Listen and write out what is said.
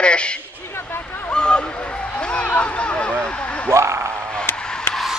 Finish. Wow.